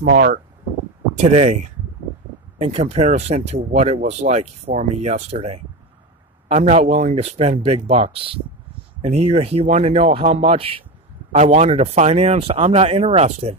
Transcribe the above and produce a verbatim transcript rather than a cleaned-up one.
Smart today in comparison to what it was like for me yesterday. I'm not willing to spend big bucks. And he, he wanted to know how much I wanted to finance. I'm not interested.